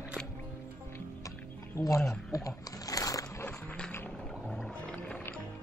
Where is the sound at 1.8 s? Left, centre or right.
Left.